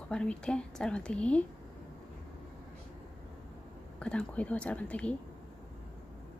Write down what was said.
코 바로 밑에 짧은뜨기, 그 다음 코에도 짧은뜨기.